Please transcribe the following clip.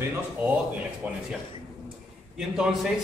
Senos o de la exponencial. Y entonces